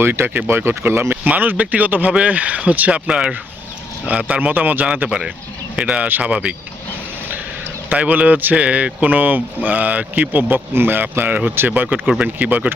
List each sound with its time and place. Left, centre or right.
0.0 s speech: right
1.1 s speech: right
3.1 s speech: centre
5.0 s speech: centre
5.7 s speech: centre
7.9 s speech: right
12.0 s speech: centre
12.4 s speech: right